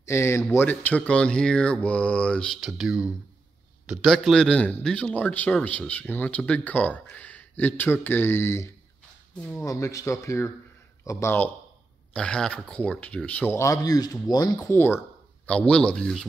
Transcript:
And what it took on here was to do the Decklid in it. These are large services, you know, it's a big car. It took I mixed up here, about a half a quart to do. So I've used 1 quart, I will have used